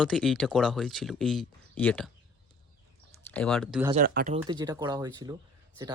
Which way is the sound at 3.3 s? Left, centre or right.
Centre.